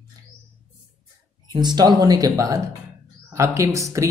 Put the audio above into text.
install होने के बाद आपके स्क्रीन